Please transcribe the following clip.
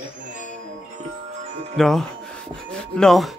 No. No.